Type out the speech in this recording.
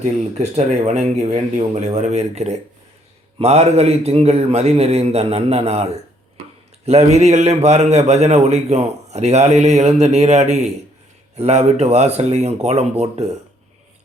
கிருஷ்ணரை வணங்கி வேண்டி உங்களை வரவேற்கிறேன். மார்கழி திங்கள் மதி நிறைந்த நன்ன நாள். எல்லா வீதிகள்லையும் பாருங்கள், பஜனை ஒலிக்கும். அதிகாலையிலே எழுந்து நீராடி எல்லா வீட்டு வாசல்லையும் கோலம் போட்டு.